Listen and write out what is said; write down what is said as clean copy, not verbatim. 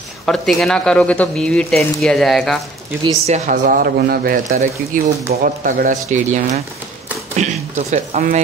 और तिगुना करोगे तो BB10 भी आ जाएगा, जो कि इससे 1000 गुना बेहतर है, क्योंकि वो बहुत तगड़ा स्टेडियम है। तो फिर अब मैं।